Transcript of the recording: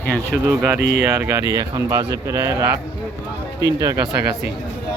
শুধু গাড়ি আর গাড়ি। এখন বাজে প্রায় রাত 3টার কাছাকাছি।